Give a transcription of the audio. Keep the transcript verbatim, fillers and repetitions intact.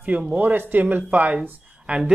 Few more H T M L files, and